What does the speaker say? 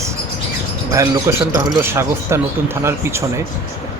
ভাইয়ের লোকেশনটা হলো সাগুফতা নতুন থানার পিছনে।